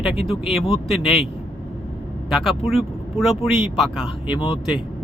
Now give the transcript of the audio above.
এটা কিন্তু এই মুহূর্তে নেই। ঢাকা পুরোপুরি পাকা এই মুহূর্তে।